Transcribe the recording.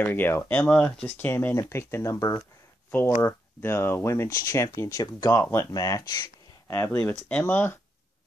There we go. Emma just came in and picked the number for the Women's Championship Gauntlet match. And I believe it's Emma.